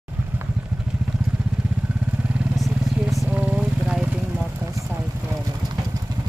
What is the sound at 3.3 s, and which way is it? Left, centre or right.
Vehicle, right.